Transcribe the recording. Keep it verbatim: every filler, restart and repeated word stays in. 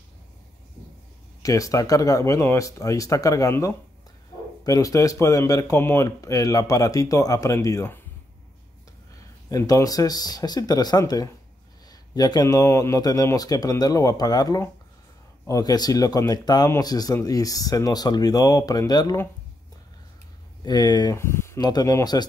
Que está cargando, bueno, ahí está cargando, pero ustedes pueden ver cómo el, el aparatito ha prendido. Entonces es interesante, ya que no, no tenemos que prenderlo o apagarlo, o que si lo conectamos y se, y se nos olvidó prenderlo, eh, no tenemos esto.